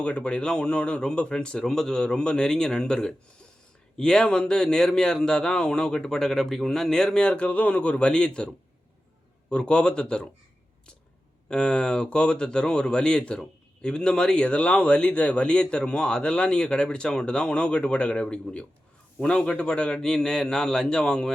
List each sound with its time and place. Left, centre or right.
0.0 s a man's voice: left
11.4 s a man's voice: centre